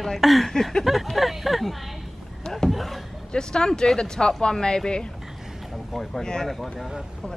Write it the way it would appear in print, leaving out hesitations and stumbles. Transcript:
Just undo the top one maybe. Yeah.